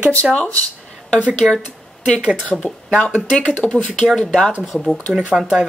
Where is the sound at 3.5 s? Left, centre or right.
Left.